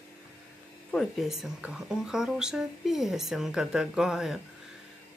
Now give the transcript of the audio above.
Пой песенка. Ой, хорошая песенка такая.